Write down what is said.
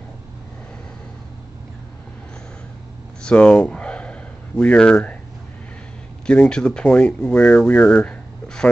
So we are getting to the point where we are